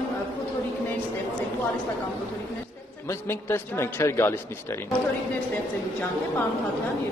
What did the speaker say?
Փոթորիկներ ստեղծելու, արհեստական փոթորիկներ ստեղծելու։ Մենք տեսնում ենք, չէր գալիս նիստերին։ Փոթորիկներ ստեղծելու ջանք է, պարոն Թաթոյան։